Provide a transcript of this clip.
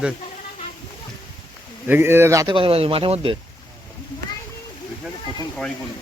রাতে কথা বলি মাঠের মধ্যে। প্রথম ট্রাই করলো।